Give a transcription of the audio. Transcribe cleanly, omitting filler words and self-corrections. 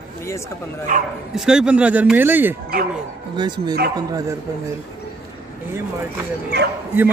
भैया इसका 15,000। इसका भी 15,000। मेल है ये? जी मेल। गाइस मेल है, 15,000 रुपये मेल। ये माल्टीज है भैया। ये।